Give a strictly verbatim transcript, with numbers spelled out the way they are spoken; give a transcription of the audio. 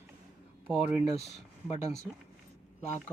Power windows buttons, lock.